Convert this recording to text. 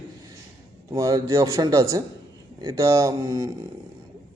তোমার যে অপশানটা আছে এটা।